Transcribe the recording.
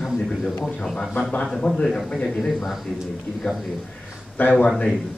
รรมเนี่ยเป็นเรื่องของชาวบ้านบ้านๆทั้งหมดเลยครับไม่ใช่มีได้มากที่ในกิจกรรมนี้ แต่ว่าใน